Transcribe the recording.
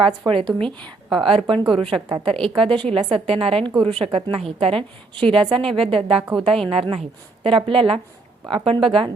5 फळे तुम्ही अर्पण करू शकता. तर एकादशीला सत्यनारायण करू शकत नाही, कारण शिराचा नैवेद्य दाखवता येणार नाही. तर आपल्याला आपण बघा.